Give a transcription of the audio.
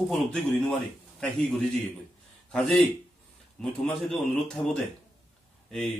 Upolobdhi guri no pari, te hi guri jiyegoi. Kajei mui toma sidu onurot thebo de, ei.